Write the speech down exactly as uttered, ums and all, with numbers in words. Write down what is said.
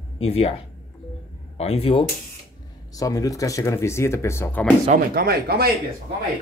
Enviar. Ó, enviou. Só um minuto que tá chegando visita, pessoal. Calma aí, só um momento, calma aí, calma aí, pessoal, calma aí.